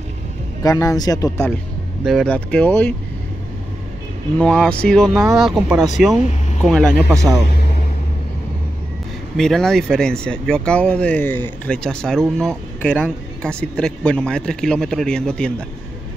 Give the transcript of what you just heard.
Ganancia total. De verdad que hoy no ha sido nada a comparación con el año pasado. Miren la diferencia. Yo acabo de rechazar uno que eran casi 3, bueno, más de 3 kilómetros yendo a tienda.